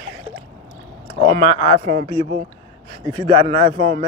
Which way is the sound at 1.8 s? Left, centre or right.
Right.